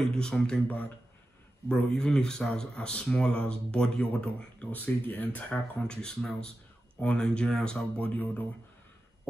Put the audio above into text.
You do something bad, bro, even if it's as small as body odor, they'll say the entire country smells. All Nigerians have body odor.